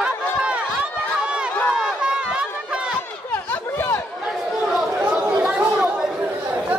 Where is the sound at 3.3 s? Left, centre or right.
Left.